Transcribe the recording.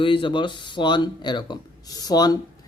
দুই জবর সন, এরকম সন।